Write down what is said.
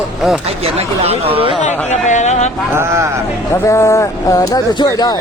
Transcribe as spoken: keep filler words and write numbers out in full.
เออ ให้เกียรตินักกีฬาหน่อย กินกาแฟแล้วครับ อ่า กาแฟเอ่อน่าจะช่วยได้